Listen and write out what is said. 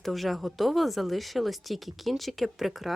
То вже готово, залишилось тільки кінчики прикрасити.